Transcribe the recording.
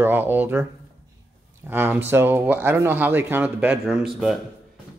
They're all older. So I don't know how they counted the bedrooms, but.